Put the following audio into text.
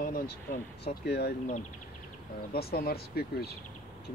Чыккан Саткей айылынан Дастан Арысбекович.